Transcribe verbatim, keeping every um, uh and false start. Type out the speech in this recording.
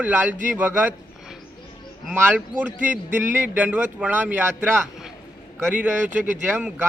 લાલજી ભગત માલપુરથી દિલ્હી દંડવત પ્રણામ યાત્રા કરી રહ્યો છે કે જેમ.